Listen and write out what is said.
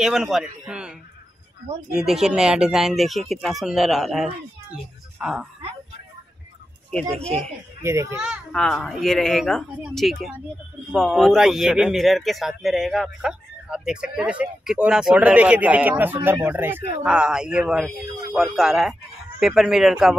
A1 quality है। ये देखिए नया डिज़ाइन देखिए कितना सुंदर आ रहा है। हाँ ये देखिए, ये देखिए। हाँ ये रहेगा, ठीक है। बहुत पूरा ये भी मिरर के साथ में रहेगा आपका, आप देख सकते हैं जैसे। कितना सुंदर देखिए दीदी, कितना सुंदर बॉर्डर है इसका। हाँ ये वर्क आ रहा है, पेपर मिरर का।